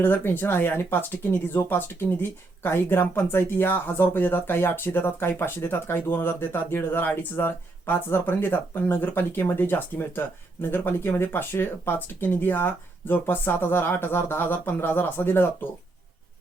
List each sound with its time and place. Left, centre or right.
0.0 s speech: left